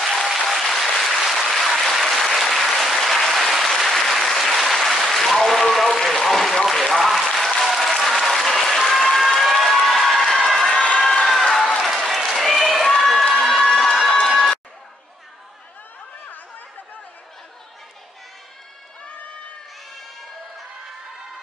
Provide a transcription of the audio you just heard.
後會有期，後會有期啊！